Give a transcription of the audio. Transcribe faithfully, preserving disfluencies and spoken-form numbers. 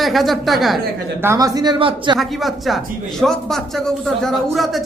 এক হাজার টাকায়। এক হাজার। দামাসিনের বাচ্চা, হাকি বাচ্চা, জি ভাইয়া। সব বাচ্চা কবুতর যারা উড়াতে।